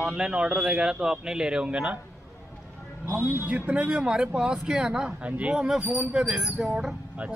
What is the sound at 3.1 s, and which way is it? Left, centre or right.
A man's voice, right.